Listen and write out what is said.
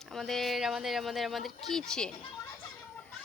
আমাদের আমাদের আমাদের আমাদের কিচেন।